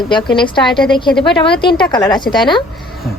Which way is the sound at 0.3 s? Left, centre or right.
Centre.